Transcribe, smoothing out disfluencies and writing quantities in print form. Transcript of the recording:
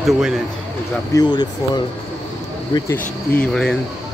Doing it. It's a beautiful British evening.